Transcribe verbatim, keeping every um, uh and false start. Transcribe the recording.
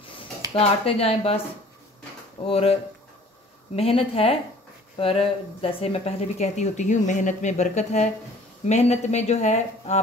काटते जाएं बस। और मेहनत है, पर जैसे मैं पहले भी कहती होती हूँ, मेहनत में बरकत है। मेहनत में जो है आप।